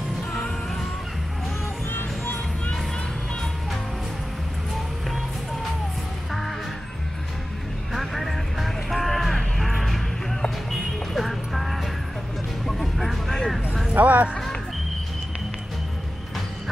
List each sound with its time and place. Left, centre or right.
0.3 s music: centre
1.9 s music: left
7.9 s vehicle: centre
10.7 s music: centre
13.9 s a sound: right